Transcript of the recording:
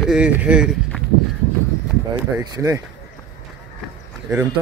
ए हे भाइ भाइ, एकछिन है, हेरौँ त।